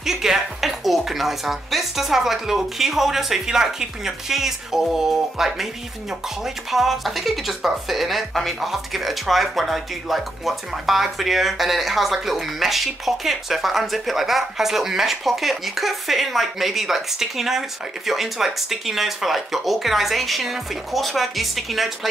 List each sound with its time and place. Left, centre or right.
0.0 s speech: centre